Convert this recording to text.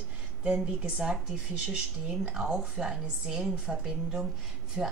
Denn wie gesagt, die Fische stehen auch für eine Seelenverbindung, für